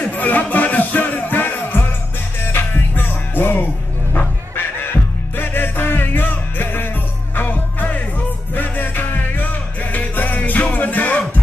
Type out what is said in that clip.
I'm about to shut it down. Whoa. Back that thing up. Hey, back that thing up. Juvenile.